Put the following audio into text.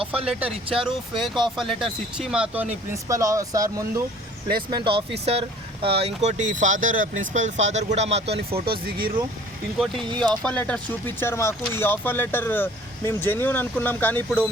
Offer letter ఇచ్చారు. Fake offer letters ఇచ్చి మాతోని principal sir ముందు, ప్లేస్మెంట్ ఆఫీసర్, ఇంకోటి father, principal father కూడా మాతోని ఫొటోస్ దిగిర్రు. ఇంకోటి ఈ ఆఫర్ లెటర్స్ చూపించారు మాకు. ఈ ఆఫర్ లెటర్ మేము జెన్యూన్ అనుకున్నాం, కానీ ఇప్పుడు.